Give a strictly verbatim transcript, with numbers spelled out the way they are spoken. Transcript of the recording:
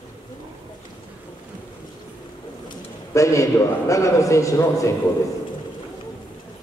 だいにエンドは長野選手の先攻です。